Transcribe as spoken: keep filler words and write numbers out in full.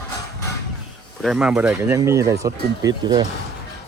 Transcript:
ผู้ใดมาบ่ได้ก็ยังมีไลฟ์สดกลุ่มปิดอยู่เด้อ